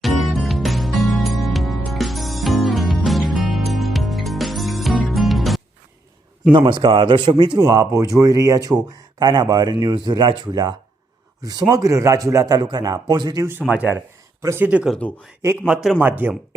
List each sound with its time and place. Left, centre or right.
0.0 s music: centre
6.5 s a man's voice: right
7.6 s speech: right
9.1 s speech: right
11.4 s speech: right
12.5 s speech: right
13.4 s speech: right
13.7 s speech: centre
16.0 s speech: right